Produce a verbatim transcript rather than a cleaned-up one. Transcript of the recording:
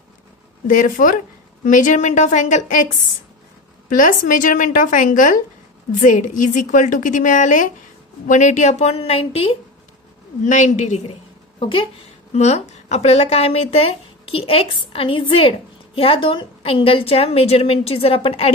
Therefore measurement of angle X plus measurement of angle Z is equal to किती मिळाले? One eighty upon ninety, ninety degree. Okay, मग आपल्याला काय मिळतंय की x आणि झेड ह्या दोन अँगलच्या मेजरमेंटची जर आपण.